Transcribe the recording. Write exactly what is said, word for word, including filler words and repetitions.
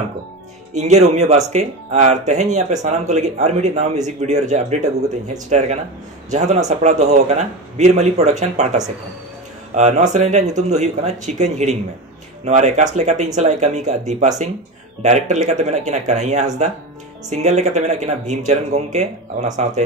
को इंगे रोमियो बास्के और तेहें आपे सानाम को लगी are MIDI now music video रे अपडेट अगु कते हेज सेटर कना जहां दो ना सपड़ा दोहो कना बीरमाली प्रोडक्शन पाहटा से खन। नवा सेरेन रे nyutum do हुयुग कना चिकन हिड़िंग में। नवा रे कास्ट लेकाते इन सलाय कमी का दीपा सिंह, डायरेक्टर लेकाते मेना किना कन्हैया हांसदा, सिंगर लेकाते मेना किना भीमचरण गोंके, ओना सावते।